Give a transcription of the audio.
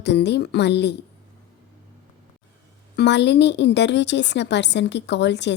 మళ్ళీ. మల్లిని ఇంటర్వ్యూ చేసిన పర్సన్కి కాల్.